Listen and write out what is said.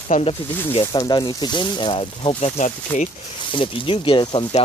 Thumb up if you can get a thumb down if you didn't, and I hope that's not the case. And if you do get a thumb down,